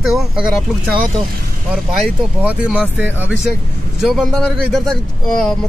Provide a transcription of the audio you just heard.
हो अगर आप लोग चाहो तो। और भाई तो बहुत ही मस्त है अभिषेक, जो बंदा मेरे को इधर तक।